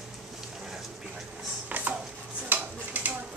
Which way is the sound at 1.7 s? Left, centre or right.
Right.